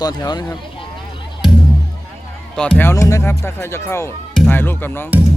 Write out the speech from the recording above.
ต่อแถวนะครับ ต่อแถวนู้นนะครับ ถ้าใครจะเข้าถ่ายรูปกับน้อง